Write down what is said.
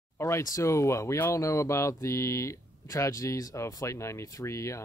All right, so we all know about the tragedies of Flight 93.